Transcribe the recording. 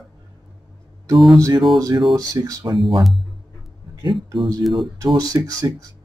200611. Okay, 20266.